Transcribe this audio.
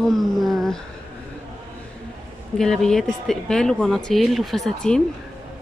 هم جلابيات استقبال وبناطيل وفساتين.